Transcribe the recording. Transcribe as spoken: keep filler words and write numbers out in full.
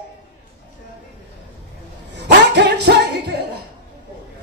I can't take it.